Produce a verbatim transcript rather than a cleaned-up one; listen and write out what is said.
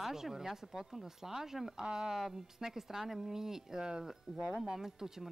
Slažem, ja se potpuno slažem. A s neke strane mi e, u ovom momentu ćemo